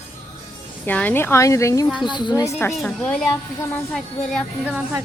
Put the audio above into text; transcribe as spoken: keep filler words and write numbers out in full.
Yani aynı rengin Yani bak pulsuzunu istersen. böyle değil. Böyle yaptığı zaman farklı, böyle yaptığın zaman farklı.